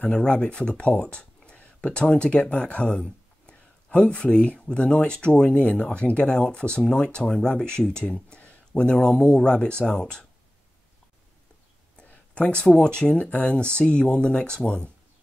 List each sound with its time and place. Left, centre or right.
0.1 s speech: centre
5.6 s speech: left
12.0 s speech: left
14.6 s speech: left